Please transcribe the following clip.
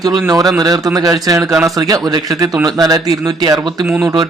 നോര നിലനിർത്തുന്ന കാഴ്ചയാണ് കാണാൻ സാധിക്കുക. 1,94,263 വോട്ടുകൾ.